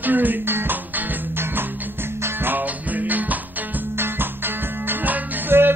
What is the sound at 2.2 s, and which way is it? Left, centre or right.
Music, right.